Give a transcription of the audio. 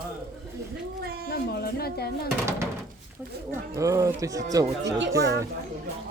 Twb tsis txawj ua tsev thiab.